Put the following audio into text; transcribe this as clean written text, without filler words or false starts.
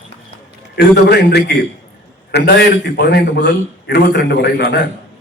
இது தவிர இன்றைக்கு 2015 முதல் 22 வரையிலான